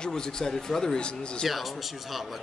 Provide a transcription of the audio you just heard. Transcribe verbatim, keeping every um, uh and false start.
Was excited for other reasons as well. Yeah, she was hot.